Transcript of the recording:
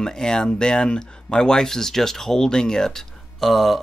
And then my wife is just holding it.